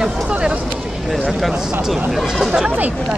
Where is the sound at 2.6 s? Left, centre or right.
Right.